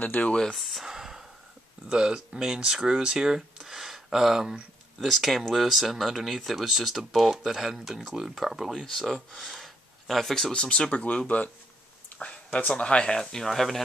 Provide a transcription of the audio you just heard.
To do with the main screws here. This came loose, and underneath it was just a bolt that hadn't been glued properly. So I fixed it with some super glue, but that's on the hi-hat. You know, I haven't had